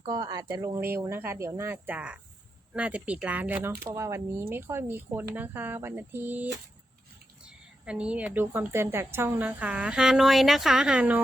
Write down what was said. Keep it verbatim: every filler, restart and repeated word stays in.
ก็อาจจะลงเร็วนะคะ เดี๋ยวน่าจะ น่าจะปิดร้านแล้วเนาะเพราะว่าวันนี้ไม่ค่อยมีคนนะคะ วันอาทิตย์ อันนี้เนี่ยดูความเตือนจากช่องนะคะฮานอยนะคะฮานอย